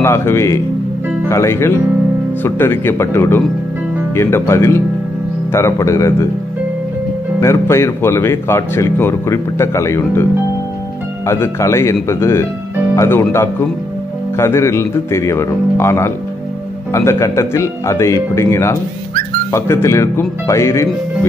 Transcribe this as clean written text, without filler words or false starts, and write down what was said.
தானாகவே களைகள் சுட்டரிக்கப்பட்டுவிடும் என்ற பதில் தரப்படுகிறது. நெற்பயிர் போலவே காட்சியளிக்கும் ஒரு குறிப்பிட்ட களை உண்டு. அது களை என்பது அது உண்டாக்கும் கதிரிலிருந்து தெரிய வரும். ஆனால் அந்த கட்டத்தில் அதை பிடுங்கினால் பக்கத்தில் இருக்கும் பயிரின்